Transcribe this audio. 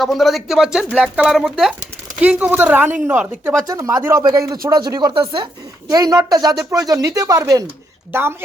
বন্ধুরা দেখতে পাচ্ছেন ব্ল্যাক কালারের মধ্যে কিং কবুতর রানিং নর দেখতে পাচ্ছেন, মাদির অপেক্ষা কিন্তু ছোটাছুটি করতেছে। এই নটটা যাদের প্রয়োজন নিতে পারবেন, দাম।